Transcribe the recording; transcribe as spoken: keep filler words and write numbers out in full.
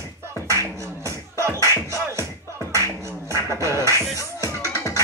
Bubbles.